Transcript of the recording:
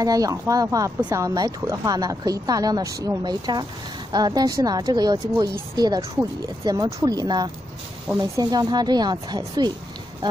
大家养花的话，不想买土的话呢，可以大量的使用煤渣，但是呢，这个要经过一系列的处理，怎么处理呢？我们先将它这样踩碎。